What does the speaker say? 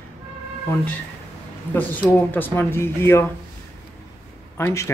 Und das ist so, dass man die hier einstellen.